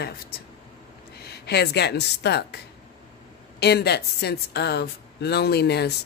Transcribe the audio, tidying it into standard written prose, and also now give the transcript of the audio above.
Left has gotten stuck in that sense of loneliness.